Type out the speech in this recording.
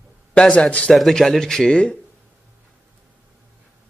Bəzi hədislərdə gəlir ki,